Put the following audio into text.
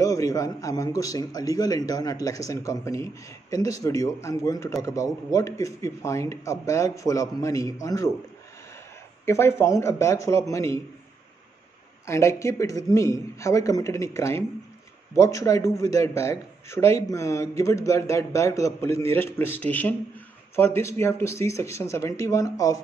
Hello everyone, I'm Ankur Singh, a legal intern at Lexus & Company. In this video, I'm going to talk about what if we find a bag full of money on road. If I found a bag full of money and I keep it with me, have I committed any crime? What should I do with that bag? Should I give that bag to the nearest police station? For this, we have to see section 71 of